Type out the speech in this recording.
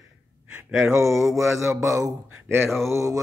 That hoe was a bow. That hoe.